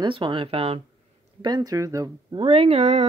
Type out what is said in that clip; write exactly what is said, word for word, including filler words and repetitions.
This one I found. Been through the ringer.